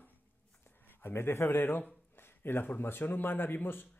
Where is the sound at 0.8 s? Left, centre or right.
Left.